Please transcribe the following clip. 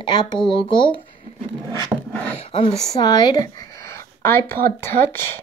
Apple logo. On the side, iPod Touch.